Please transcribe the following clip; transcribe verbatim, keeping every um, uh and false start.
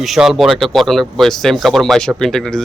বিশাল বড় একটা কটনের সেম কাপড় মাইশা প্রিন্ট একটা।